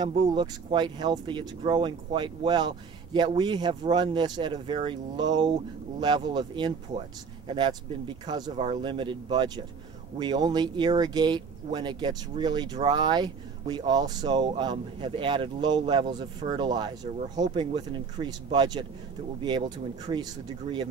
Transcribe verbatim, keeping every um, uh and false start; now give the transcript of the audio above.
Bamboo looks quite healthy, it's growing quite well, yet we have run this at a very low level of inputs, and that's been because of our limited budget. We only irrigate when it gets really dry. We also um, have added low levels of fertilizer. We're hoping with an increased budget that we'll be able to increase the degree of